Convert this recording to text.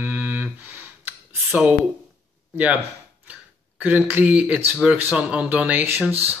So yeah, currently it works on donations.